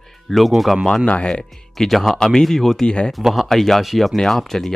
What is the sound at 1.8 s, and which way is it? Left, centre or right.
Speech, centre.